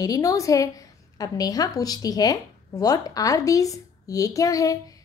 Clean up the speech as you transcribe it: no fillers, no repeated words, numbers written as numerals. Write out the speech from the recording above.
मेरी नोज़ है। अब नेहा पूछती है, what are these, ये क्या है?